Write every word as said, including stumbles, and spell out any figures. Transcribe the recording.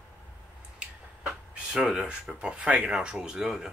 Puis ça, là, je peux pas faire grand-chose là, là.